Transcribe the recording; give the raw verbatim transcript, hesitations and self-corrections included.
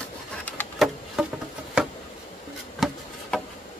(no speech)